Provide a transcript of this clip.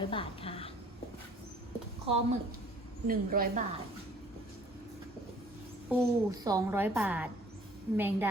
บาทค่ะ คอหมึก 100 บาท ปู 200 บาท แมงดา